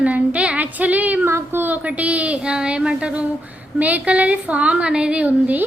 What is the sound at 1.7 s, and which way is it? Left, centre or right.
A woman's voice, right.